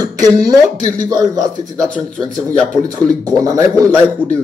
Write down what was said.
You cannot deliver Rivers State in that 2027. You are politically gone. And I even like who they.